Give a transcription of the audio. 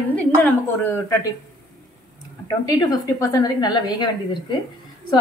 வந்து இன்னும் நமக்கு ஒரு 20 to 50% வரைக்கும் நல்லா வேக வேண்டியது இருக்குது. ஸோ.